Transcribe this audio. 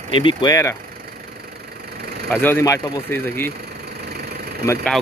Em Ibiquera. Fazer umas imagens pra vocês aqui. Como é que tá.